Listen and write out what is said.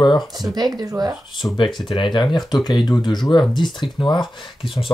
Sobek, 2 joueurs. Sobek, c'était l'année dernière. Tokaido, 2 joueurs. District Noir, qui sont